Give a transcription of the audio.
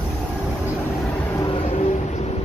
(no speech)